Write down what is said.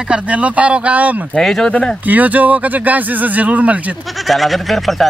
कर देलो तारो काम। सही जो तने? कियो जो वो कचे घासी से जरूर मलचित। चला कर फिर प्रचार।